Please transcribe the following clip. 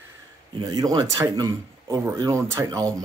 You know, you don't want to tighten them over, you don't want to tighten all of them.